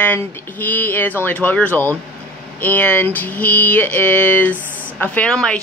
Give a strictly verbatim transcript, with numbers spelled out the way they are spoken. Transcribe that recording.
And he is only twelve years old, and he is a fan of my